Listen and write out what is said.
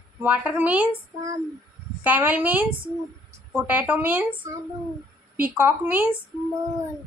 Water means? Camel means? Potato means? Peacock means?